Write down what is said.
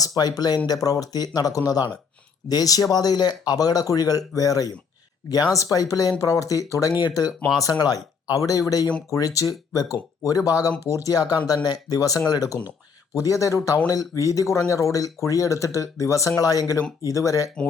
Pipe ലൈനിന്റെ പ്രവൃത്തി നടക്കുന്നതാണ്. ദേശീയപാതയിലെ അപകടക്കുഴികൾ വേറെയും. Gas pipe line പ്രവൃത്തി തുടങ്ങിയിട്ട് മാസങ്ങളായി. അവിടെ ഇവിടെയും കുഴിച്ച് വെക്കും. ഒരു ഭാഗം പൂർത്തിയാക്കാൻ തന്നെ ദിവസങ്ങളെടുക്കുന്നു. പുതിയതെരു ടൗണിൽ വീതി കുറഞ്ഞ റോഡിൽ കുഴിയെടുത്തിട്ട് ദിവസങ്ങളായെങ്കിലും ഇതുവരെ.